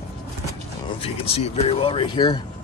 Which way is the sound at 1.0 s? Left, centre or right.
Left.